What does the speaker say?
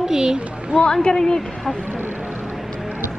Well, I'm getting it custom.